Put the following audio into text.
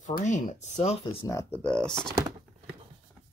Frame itself is not the best.